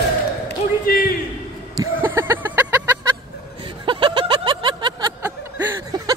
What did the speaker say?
거기지.